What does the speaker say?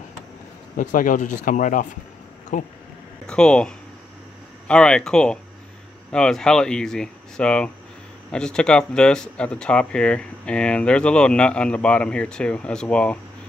Looks like it'll just come right off. Cool. Cool. All right, cool. That was hella easy. So I just took off this at the top here, and there's a little nut on the bottom here too as well.